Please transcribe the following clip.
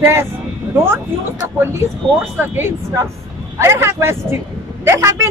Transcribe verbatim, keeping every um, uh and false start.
Yes, don't use the police force against us. I There have- request you. There have been.